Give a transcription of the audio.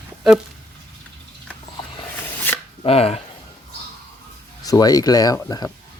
อึ๊บ สวยอีกแล้วนะครับ